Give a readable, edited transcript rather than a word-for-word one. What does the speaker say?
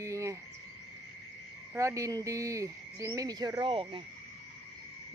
ไง เพราะดินดี ดินไม่มีเชื้อโรคไง